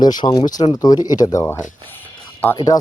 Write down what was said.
সংমিশ্রণ তৈরি, এটা দেওয়া হয়। আর এটা।